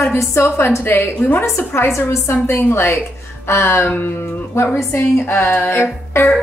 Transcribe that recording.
It'd be so fun today. We want to surprise her with something like, what were we saying? Air